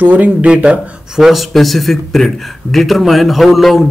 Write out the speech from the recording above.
Storing data for specific period. Determine how long.